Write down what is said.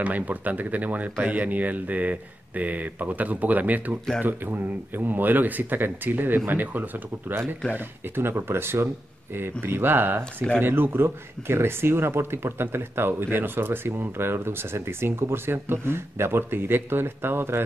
Más importante que tenemos en el país a nivel de para contarte un poco también, esto es un modelo que existe acá en Chile de manejo de los centros culturales. Esta es una corporación privada, sin fines de lucro, que recibe un aporte importante del Estado. Hoy día nosotros recibimos alrededor de un 65% de aporte directo del Estado a través